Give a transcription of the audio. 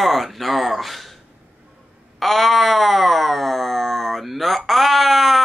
Oh, no. Oh, no. Oh.